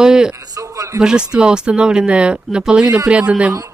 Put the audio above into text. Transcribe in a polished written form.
Божество, установленное наполовину преданным.